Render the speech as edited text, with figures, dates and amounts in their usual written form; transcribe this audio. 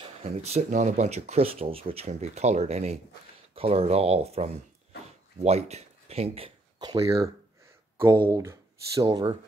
And it's sitting on a bunch of crystals, which can be colored any color at all, from white, pink, clear, gold, silver.